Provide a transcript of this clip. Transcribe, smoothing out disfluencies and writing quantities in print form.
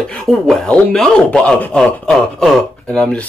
Like, well, no, but, and I'm just